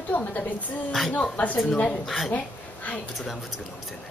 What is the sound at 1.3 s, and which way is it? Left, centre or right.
A woman's voice, left.